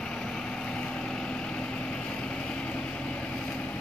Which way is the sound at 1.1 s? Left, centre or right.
Centre.